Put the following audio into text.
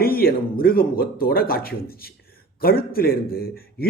எனும் மிருக முகத்தோட காட்சி வந்துச்சு. கழுத்திலிருந்து.